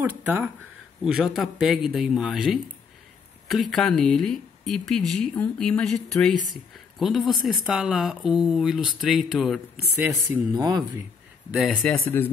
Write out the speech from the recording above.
Importar o JPEG da imagem, clicar nele e pedir um Image Trace. Quando você instala o Illustrator CS9, CS